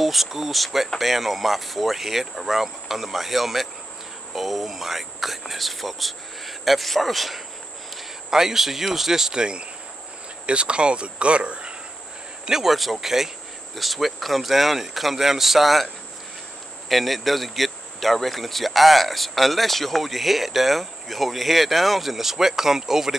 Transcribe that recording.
Old school sweatband on my forehead around under my helmet. Oh my goodness, folks. At first, I used to use this thing. It's called the Gutr. And it works okay. The sweat comes down and it comes down the side and it doesn't get directly into your eyes unless you hold your head down. You hold your head down and the sweat comes over the